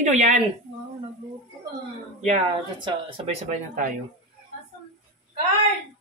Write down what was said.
Sino yan? Wow, nagluto ah. Yeah, that's sabay-sabay na tayo. Asan? Carl!